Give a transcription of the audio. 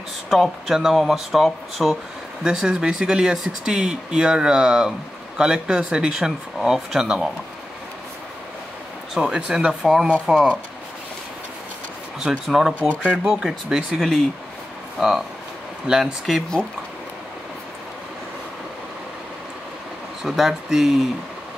Stopped, Chandamama stopped. So this is basically a 60-year collector's edition of Chandamama. So it's in the form of a, so it's not a portrait book, it's basically a landscape book. So that's the